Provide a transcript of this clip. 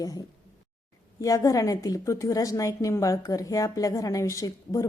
आहे. या घराण्यातील पृथ्वीराज नाईक निंबाळकर हे आपल्या घराण्याविषयी भरपूर.